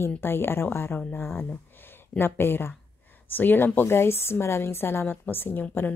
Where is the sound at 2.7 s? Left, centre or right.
Left.